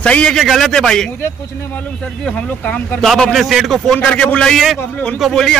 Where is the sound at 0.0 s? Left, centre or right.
Centre.